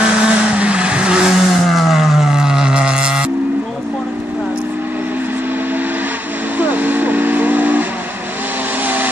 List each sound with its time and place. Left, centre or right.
0.0 s vehicle: centre
1.6 s music: centre
6.6 s vehicle: right
8.8 s vehicle: right